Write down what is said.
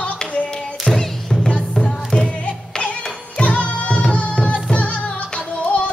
上やさえやさ。